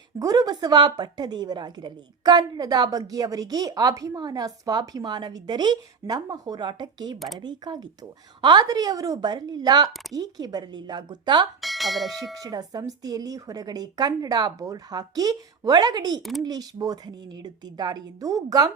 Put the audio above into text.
ಗುರುಬಸವ ಪಟ್ಟದೇವರಾಗಿರಲಿ, ಕನ್ನಡದ ಬಗ್ಗೆ ಅವರಿಗೆ ಅಭಿಮಾನ ಸ್ವಾಭಿಮಾನವಿದ್ದರೆ ನಮ್ಮ ಹೋರಾಟಕ್ಕೆ ಬರಬೇಕಾಗಿತ್ತು. ಆದರೆ ಅವರು ಬರಲಿಲ್ಲ. ಏಕೆ ಬರಲಿಲ್ಲ ಗೊತ್ತಾ? ಅವರ ಶಿಕ್ಷಣ ಸಂಸ್ಥೆಯಲ್ಲಿ ಹೊರಗಡೆ ಕನ್ನಡ ಬೋರ್ಡ್ ಹಾಕಿ ಒಳಗಡೆ ಇಂಗ್ಲಿಷ್ ಬೋಧನೆ ನೀಡುತ್ತಿದ್ದಾರೆ ಎಂದು.